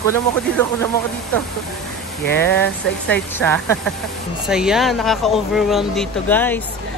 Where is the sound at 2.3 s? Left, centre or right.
Centre.